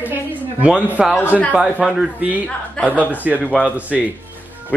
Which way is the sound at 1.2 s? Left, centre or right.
Left.